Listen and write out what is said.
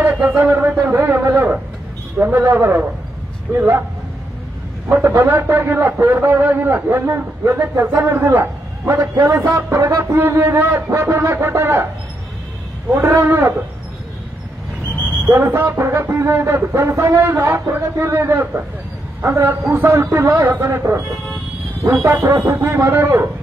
ಕೆಲಸ ನಡೆದೈತೇನ್ರಿ? MLA ಅದಾರ ಅವರು ಇಲ್ಲ. ಮತ್ತೆ ಬನಾಟಾಗಿಲ್ಲ, ತೋರ್ದಾಗಿಲ್ಲ, ಎಲ್ಲಿ ಎಲ್ಲಿ ಕೆಲಸ ನಡೆದಿಲ್ಲ. ಮತ್ತೆ ಕೆಲಸ ಪ್ರಗತಿಯಲ್ಲಿ ಇದೆ, ಪೇಪರ್ನಾಗ ಕೊಟ್ಟಾಗ ನೋಡಿರಲ್ಲ. ಅದು ಕೆಲಸ ಪ್ರಗತಿಯಲ್ಲಿ ಇದೆ, ಅದು ಕೆಲಸನೇ ಇಲ್ಲ, ಪ್ರಗತಿಯಲ್ಲಿ ಇದೆ ಅಂತ. ಅಂದ್ರೆ ಕೂಸ ಹುಟ್ಟಿಲ್ಲ, ಹೆಸರಿಟ್ರಂತ. ಇಂಥ ಪರಿಸ್ಥಿತಿ ಮಾಡೋರು.